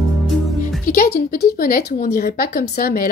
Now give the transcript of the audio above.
Flicka est une petite ponette où on dirait pas comme ça, mais elle